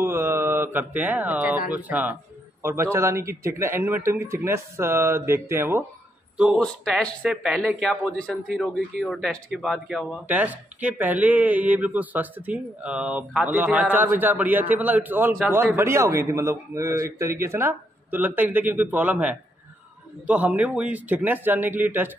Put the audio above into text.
करते हैं कुछ, हाँ, और बच्चादानी की थिकनेस, एंडोमेट्रियम की थिकनेस देखते हैं वो। तो उस टेस्ट से पहले क्या पोजीशन थी रोगी की और टेस्ट के बाद क्या हुआ? टेस्ट के पहले ये बिल्कुल स्वस्थ थी, मतलब आचार विचार बढ़िया थे, मतलब it's all बहुत बढ़िया हो गई थी, मतलब एक तरीके से ना, तो लगता ही नहीं था कि कोई प्रॉब्लम है। तो हमने वही थिकनेस जानने के लिए टेस्ट।